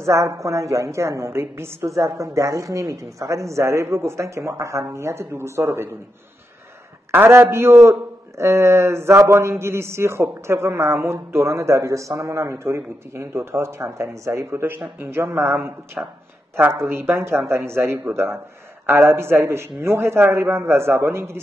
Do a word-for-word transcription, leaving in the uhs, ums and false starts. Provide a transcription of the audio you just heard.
ضرب کنن یا اینکه نمره بیست رو ضرب کنن، دقیق نمی‌دونیم. فقط این ضریب رو گفتن که ما اهمیت دروسا رو بدونیم. عربی و زبان انگلیسی خب طبق معمول دوران دبیرستانمون هم اینطوری بود دیگه، این دوتا کمترین ضریب رو داشتن. اینجا معمول کم تقریبا کمترین ضریب رو دارن. عربی ضریبش نه تقریبا و زبان انگلیسی.